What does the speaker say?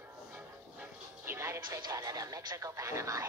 United States, Canada, Mexico, Panama.